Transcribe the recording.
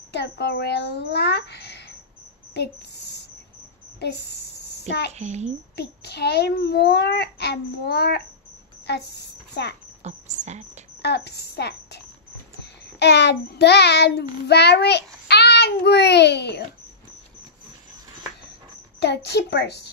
The gorilla became more and more upset. Upset. Upset. And then very angry. The keepers.